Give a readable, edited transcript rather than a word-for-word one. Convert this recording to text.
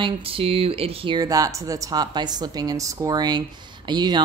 To adhere that to the top by slipping and scoring. You don't